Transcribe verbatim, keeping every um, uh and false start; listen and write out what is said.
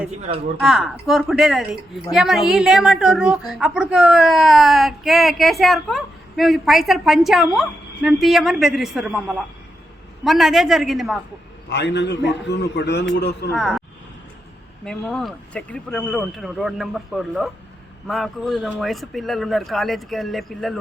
మీరు అది కోరుకుంటున్నారు. ఆ, కోరుకుంటేది అది. ఏమన్నా వీళ్ళు ఏమంటారు, అప్పుడు కే కేసీఆర్కు మేము పైసలు పంచాము, మేము తీయమని బెదిరిస్తారు మమ్మల్ని. మొన్న అదే జరిగింది మాకు. తాగినాక కొడుతున్నారు, కొట్టదాన్ని కూడా వస్తున్నారు. మేము చక్రిపురంలో ఉంటున్నాం, రోడ్ నెంబర్ ఫోర్లో. మాకు వయసు పిల్లలు ఉన్నారు, కాలేజీకి వెళ్ళే పిల్లలు.